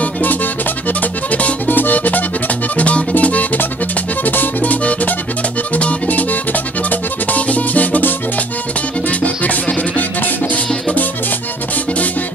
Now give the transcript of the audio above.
Hacienda Fernández.